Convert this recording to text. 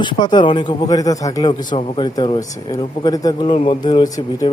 পাতার অনেক উপকারিতা থাকলেও কিছু অপকারিতা রয়েছে। এর উপকারিতাগুলোর মধ্যে রয়েছে ভিটামিন।